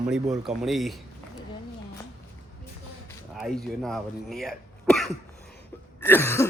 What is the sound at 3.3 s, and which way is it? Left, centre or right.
Speech, centre.